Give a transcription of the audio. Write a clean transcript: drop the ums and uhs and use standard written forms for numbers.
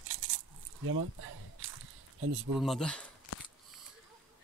Yaman henüz bulunmadı.